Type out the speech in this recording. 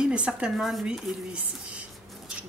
Mais certainement lui et lui ici. Je